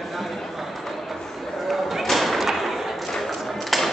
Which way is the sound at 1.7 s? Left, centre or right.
Centre.